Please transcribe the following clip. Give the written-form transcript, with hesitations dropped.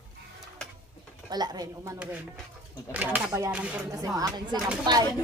Wala rin, umano rin. Tabayanan ko rin kasi yung aking sinampay.